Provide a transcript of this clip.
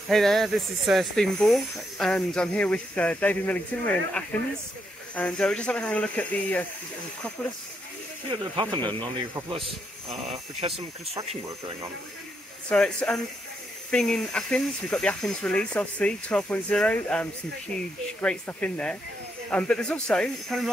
Hey there, this is Stephen Ball, and I'm here with David Millington. We're in Athens, and we're just having a look at the Acropolis. Yeah, the Parthenon on the Acropolis, which has some construction work going on. So it's being in Athens, we've got the Athens release, obviously, 12.0, some huge, great stuff in there. But there's also, kind of